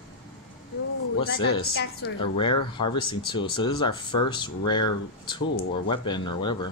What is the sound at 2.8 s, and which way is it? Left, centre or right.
Speech, centre.